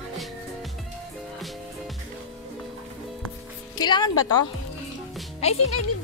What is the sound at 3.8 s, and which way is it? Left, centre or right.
Speech, centre.